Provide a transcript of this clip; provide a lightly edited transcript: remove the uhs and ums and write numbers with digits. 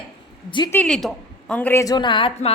જીતી લીધો. અંગ્રેજોના હાથમાં.